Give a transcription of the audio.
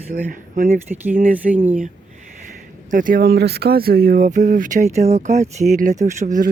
Вони в такій низині. От я вам розказую, а ви вивчайте локації для того, щоб зрозуміти.